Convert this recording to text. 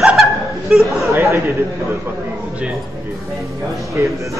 I did it to the fucking J. J. Came then.